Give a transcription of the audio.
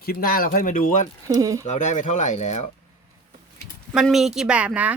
คลิปหน้าเราค่อยมาดูว่า เราได้ไปเท่าไหร่แล้ว มันมีกี่แบบนะ